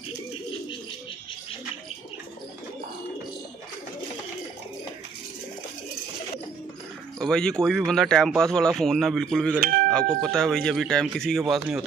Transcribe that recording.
और भाई जी कोई भी बंदा टाइम पास वाला फ़ोन ना बिल्कुल भी करे। आपको पता है भाई जी अभी टाइम किसी के पास नहीं होता।